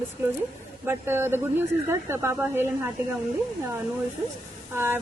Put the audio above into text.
Disclosing, but the good news is that పాప hail and హ్యాపీగా ఉంది, no issues.